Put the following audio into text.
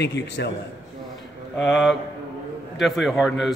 Think you excel at? Definitely a hard-nosed.